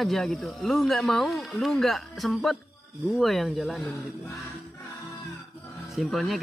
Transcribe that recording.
Aja gitu. Lu nggak mau, lu nggak sempet, gua yang jalanin gitu. Simpelnya.